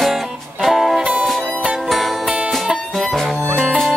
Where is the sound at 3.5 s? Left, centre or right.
Centre.